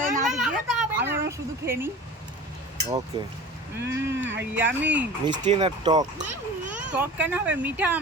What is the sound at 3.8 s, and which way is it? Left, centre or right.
Speech, centre.